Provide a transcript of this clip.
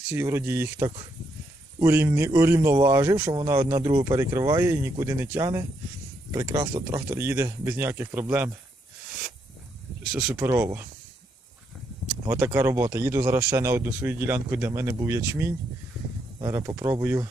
Вроді їх так урівноважив, що вона одна другу перекриває і нікуди не тягне. Прекрасно трактор їде без ніяких проблем. Все суперово. Отака робота. Їду зараз ще на одну свою ділянку, де в мене був ячмінь. Зараз попробую.